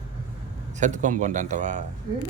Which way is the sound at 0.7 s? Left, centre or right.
Right.